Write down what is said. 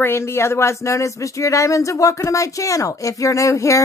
Brandy, otherwise known as Mr. Diamonds, and welcome to my channel. If you're new here,